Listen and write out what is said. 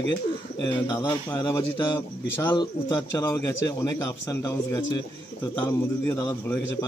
আগে দাদার পায়রাবাজিটা বিশাল উতার চড়াও গেছে, অনেক ups and downs গেছে, তো তার মধ্যে দিয়ে দাদা ধরে রেখেছে।